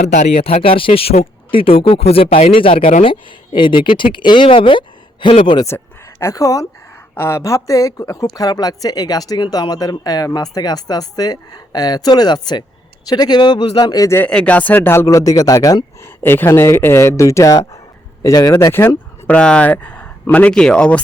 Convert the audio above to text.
দাঁড়িয়ে থাকার সেই শক্তিটুকু খুঁজে পায়নি, যার কারণে এইদিকে ঠিক এইভাবে হেলে পড়েছে। এখন ভাবতে খুব খারাপ লাগছে, এই গাছটি কিন্তু আমাদের মাঝ থেকে আস্তে আস্তে চলে যাচ্ছে। সেটা কীভাবে বুঝলাম, এই যে এই গাছের ঢালগুলোর দিকে তাকান, এখানে দুইটা, এই জায়গাটা দেখেন প্রায় মানে কি অবস্থা।